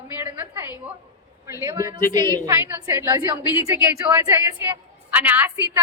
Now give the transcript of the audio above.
મેળ નથી આવ્યો, પણ લેવાનું છે એ ફાઇનલ છે, એટલે હજી અમે બીજી જગ્યાએ જોવા જઈએ છીએ. અને આ સીતા.